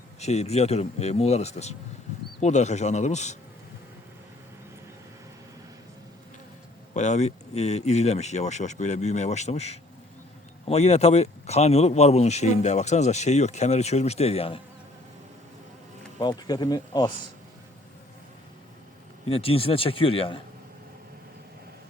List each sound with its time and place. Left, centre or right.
0.2 s speech: left
6.9 s speech: left
16.1 s speech: centre
19.3 s speech: left